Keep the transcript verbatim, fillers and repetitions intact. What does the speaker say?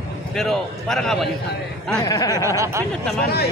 Pero parang awa niyo. Ha? Pindot naman.